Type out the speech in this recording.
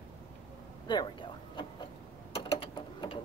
There we go.